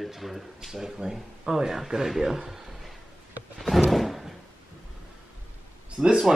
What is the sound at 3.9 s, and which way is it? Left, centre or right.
Door, centre.